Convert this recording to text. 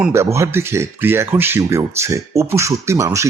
ব্যবহার দেখে প্রিয়া এখন শিউরে উঠছে। অপু সত্যি মানসিক।